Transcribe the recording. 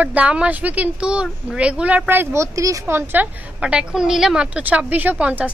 দাম আসবে কিন্তু regular price 3250, but এখন নিলে মাত্র 2650।